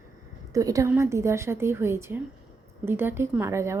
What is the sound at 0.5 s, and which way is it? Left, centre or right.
A woman's voice, centre.